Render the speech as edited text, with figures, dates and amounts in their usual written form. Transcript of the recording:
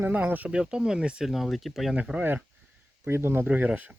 Не нагло, щоб я втомлений сильно, але типу я не фраєр. Поїду на другий раз.